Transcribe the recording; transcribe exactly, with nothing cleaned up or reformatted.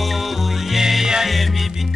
Ye ya ye bibi.